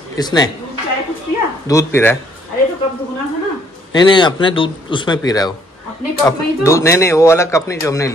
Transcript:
किसने? दूध चाय कुछ पिया? दूध पी रहा है। अरे तो कप धोना था ना। नहीं नहीं, अपने दूध उसमें पी रहा है वो। अपने कप में ही तो। दूध नहीं नहीं, वो वाला कप नहीं जो हमने।